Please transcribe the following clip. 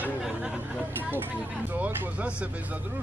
Ovako za sebe i za društvo.